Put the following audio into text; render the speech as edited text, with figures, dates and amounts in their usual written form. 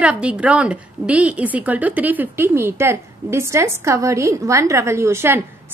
Of the ground D is equal to 350 meter. Distance covered in one revolution.